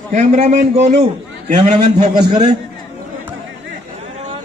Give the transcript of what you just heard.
Cameraman Golu, cameraman focus करे।